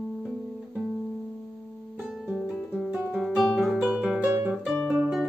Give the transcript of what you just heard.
(no speech)